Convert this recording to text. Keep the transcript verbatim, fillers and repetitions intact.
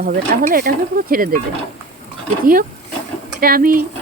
হবে, তাহলে এটাকে পুরো ছেড়ে দেবে। যাই হোক, এটা আমি।